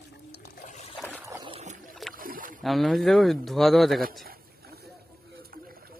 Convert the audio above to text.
আমরা দেখো ধোয়া ধোয়া দেখাচ্ছে।